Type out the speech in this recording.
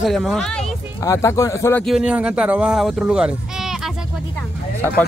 Sería mejor. Ahí sí. Ah, solo aquí venís a cantar o vas a otros lugares. A Salcoatitán.